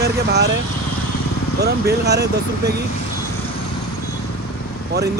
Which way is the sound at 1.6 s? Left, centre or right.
Right.